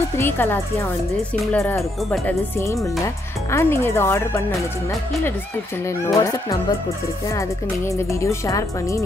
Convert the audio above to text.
3 Galatia வந்து சிமிலராக இருக்கும், but அது சேம் இல்லை. அண்ட் நீங்கள் இதை ஆர்டர் பண்ண நினச்சிங்கன்னா கீழே டிஸ்கிரிப்ஷனில் என்னோட வாட்ஸ்அப் நம்பர் கொடுத்துருக்கேன். அதுக்கு நீங்கள் இந்த வீடியோ ஷேர் பண்ணி